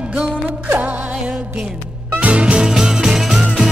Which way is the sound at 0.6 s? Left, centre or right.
Right.